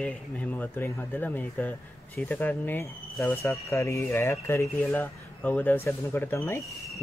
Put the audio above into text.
මෙහෙම වතුරෙන් හදලා මේක ශීතකරණේ දවසක් හරි රැයක් හරි තියලා පහුව දවසේ හදනකොට තමයි.